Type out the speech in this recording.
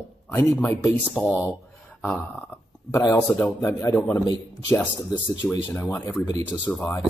I need my baseball. But I also don't want to make jest of this situation. I want everybody to survive.